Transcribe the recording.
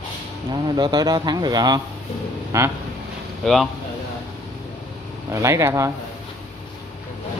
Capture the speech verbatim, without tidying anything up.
Nó đỡ tới đó thắng được rồi không? Hả? Được không? Rồi lấy ra thôi.